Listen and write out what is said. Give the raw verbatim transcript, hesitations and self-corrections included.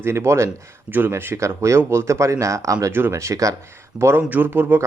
তিনি বলেন, জুলুমের শিকার হয়েও বলতে পারি না আমরা জুলুমের শিকার, বরং জোরপূর্বক।